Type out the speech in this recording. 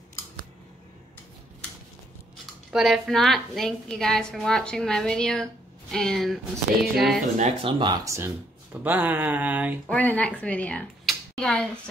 But if not, thank you guys for watching my video, and we'll see you guys for the next unboxing. Bye-bye. Or the next video. You guys.